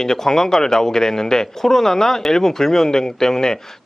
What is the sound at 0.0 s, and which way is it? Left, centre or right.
A man's voice, centre.